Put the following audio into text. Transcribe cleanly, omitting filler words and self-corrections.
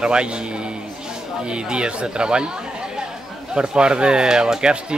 Treball i dies de treball per part de la Kersti.